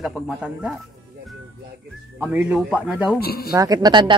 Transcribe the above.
Kapag matanda. Amoy lupa na daw. Bakit matanda?